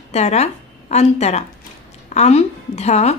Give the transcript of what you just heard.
ತರ, ಅಂತರ. ಅಂ ಧ.